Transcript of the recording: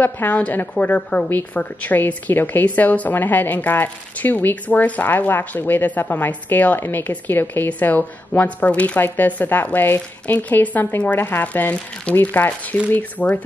1.25 pounds per week for Trey's keto queso. So I went ahead and got 2 weeks worth. So I will actually weigh this up on my scale and make his keto queso once per week like this. So that way, in case something were to happen, we've got 2 weeks worth